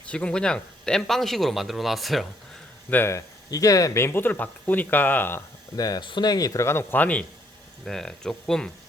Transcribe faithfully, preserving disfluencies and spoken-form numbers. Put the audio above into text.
지금 그냥 땜빵식으로 만들어 놨어요. 네, 이게 메인보드를 바꾸니까 네, 수냉이 들어가는 관이 네, 조금.